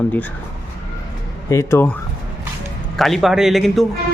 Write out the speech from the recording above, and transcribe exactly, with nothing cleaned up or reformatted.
মন্দির। এই তো কালী পাহাড়ে এলে কিন্তু।